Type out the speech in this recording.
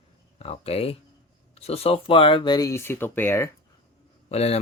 Okay. So, so far, very easy to pair. Wala.